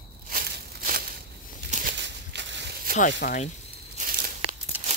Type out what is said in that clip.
Probably fine.